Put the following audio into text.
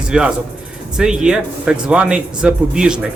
Зв'язок. Це є так званий запобіжник.